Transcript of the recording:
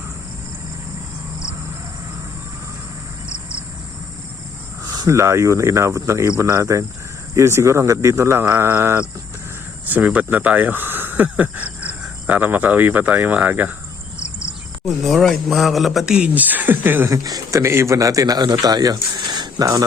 Layo na inabot ng ibon natin. Yun siguro hanggat dito lang at sumibat na tayo. Para makauwi pa tayo maaga. Alright mga kalapatids. Ito na ibon natin, nauna tayo. Nauna.